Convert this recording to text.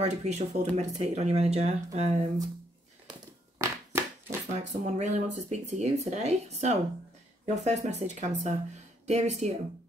Already pre-shuffled and meditated on your energy. Looks like someone really wants to speak to you today. So, your first message, Cancer. Dearest you,